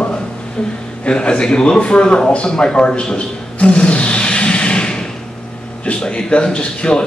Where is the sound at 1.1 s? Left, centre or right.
Centre.